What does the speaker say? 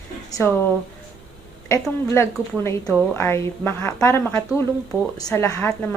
So, etong vlog ko po na ito ay para makatulong po sa lahat ng